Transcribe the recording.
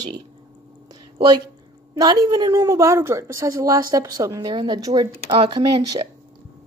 Like, not even a normal battle droid, besides the last episode when they're in the droid command ship.